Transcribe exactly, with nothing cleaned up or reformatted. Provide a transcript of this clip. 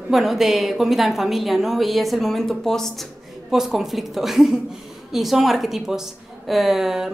Bueno, de comida en familia, ¿no? Y es el momento post, post conflicto. Y son arquetipos. Eh,